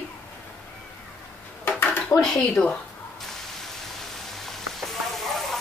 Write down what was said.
ونحيدوها.